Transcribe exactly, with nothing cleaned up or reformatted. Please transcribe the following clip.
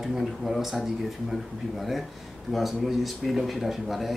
Treatment တစ်ခုကတော့ surgical treatment တစ်ခုဖြစ်ပါတယ်။သူကဆိုလို့ရှိရင် space လုပ်ဖြစ်တာဖြစ်ပါတယ်။